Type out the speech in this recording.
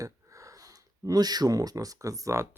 Ну, що можна сказати?